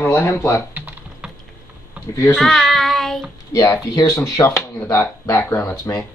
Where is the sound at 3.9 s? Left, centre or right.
Left.